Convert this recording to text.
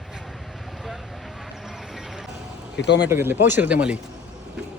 हे टोमॅटो घेतले, पावशेर दे मला.